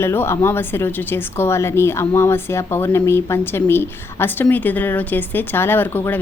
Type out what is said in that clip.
అమావాస్య రోజు చేసుకోవాలని, అమావాస్య, పౌర్ణమి, పంచమి, అష్టమి తిథులలో చేస్తే చాలా వరకు కూడా.